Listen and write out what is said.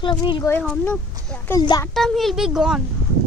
We'll go home, no? Yeah. Till that time he'll be gone.